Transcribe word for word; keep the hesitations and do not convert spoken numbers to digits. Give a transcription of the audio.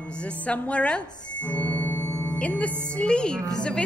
Are somewhere else, in the sleeves of